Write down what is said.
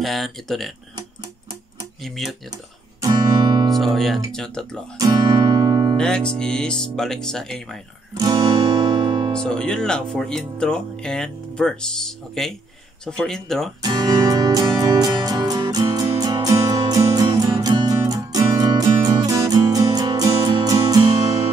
And ito din. I-mute nyo to. So, yan. Ito yung tatlo. Next is balik sa A minor. So, yun lang for intro and verse. Okay? So, for intro,